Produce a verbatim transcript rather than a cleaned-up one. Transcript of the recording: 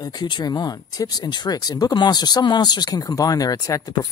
Accoutrement. Tips and tricks. In Book of Monsters, some monsters can combine their attack to perform.